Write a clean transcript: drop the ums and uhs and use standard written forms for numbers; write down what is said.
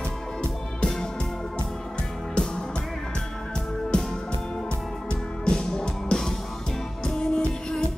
Ain't it high?